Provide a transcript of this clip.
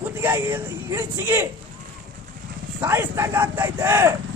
ಕುತ್ತಿಗೆ ಇಳಿಸಿಗಿ ಸಾಯಿಸ್ದಂಗ ಆಗ್ತೈತೆ.